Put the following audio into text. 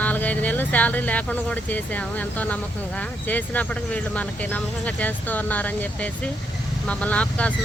4-5 నెలలు శాలరీ లేకుండా కూడా చేసాము ఎంతో నమ్మకంగా. చేసినప్పటికి వీళ్ళు మనకి నమ్మకంగా చేస్తూ ఉన్నారని చెప్పేసి మమ్మల్ని ఆప్కాస్లో.